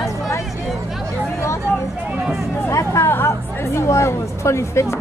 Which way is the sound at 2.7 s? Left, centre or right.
Left.